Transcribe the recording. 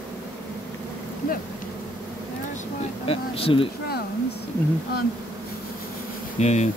Look, there are quite a lot of drones on. Yeah.